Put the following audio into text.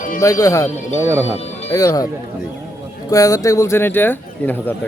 ভাই কয় হাত? 11 হাত। 11 হাত। জি। কয় হাজার টাকা বলছেন এটা? 3000 টাকা।